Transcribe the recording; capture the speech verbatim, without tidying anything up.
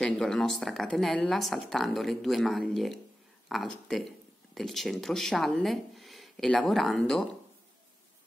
Facendo la nostra catenella, saltando le due maglie alte del centro scialle e lavorando.